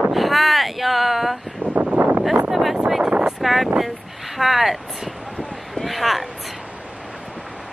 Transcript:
Hot, y'all. That's the best way to describe this. Hot. Hot.